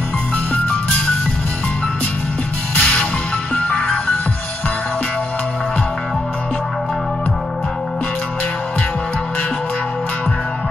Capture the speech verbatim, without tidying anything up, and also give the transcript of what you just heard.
(no speech)